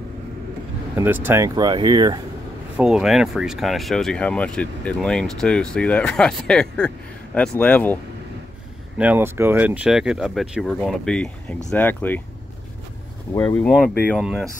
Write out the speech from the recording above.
And this tank right here, full of antifreeze, kind of shows you how much it leans too. See that right there? That's level. Now let's go ahead and check it. I bet you we're going to be exactly where we want to be on this.